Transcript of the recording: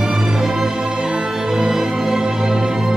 (no speech)